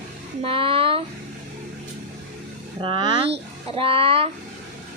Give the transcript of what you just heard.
Ma. Ra. Ri. Ra.